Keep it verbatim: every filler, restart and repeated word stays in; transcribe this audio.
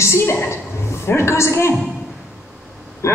See that? There it goes again.